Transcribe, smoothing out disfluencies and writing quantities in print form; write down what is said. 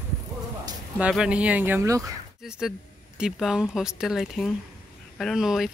बार बार नहीं आएंगे हम लोग। This is the Dibang hostel, I think. I don't know if